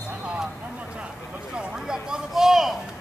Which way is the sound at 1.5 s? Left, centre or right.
Centre.